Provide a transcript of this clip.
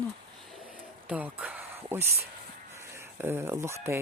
Так, ось лохтей.